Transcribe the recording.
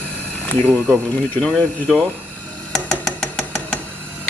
Hier roer ik over een minuutje nog eventjes door.